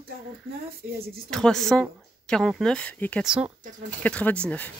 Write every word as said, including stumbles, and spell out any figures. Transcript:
quarante-neuf et elles existent. trois cent quarante-neuf et quatre cent quatre-vingt-dix-neuf.